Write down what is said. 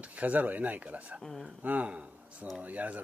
聞かざるを得ないからさ。うん。そのやらざる。